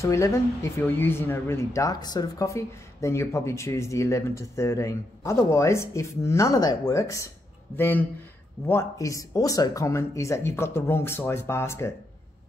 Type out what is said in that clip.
To 11. If you're using a really dark sort of coffee, then you'll probably choose the 11 to 13. Otherwise, if none of that works, then what is also common is that you've got the wrong size basket.